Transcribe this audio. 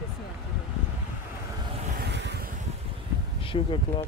Sugar Club.